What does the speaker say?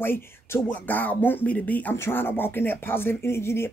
Way to what God want me to be. I'm trying to walk in that positive energy.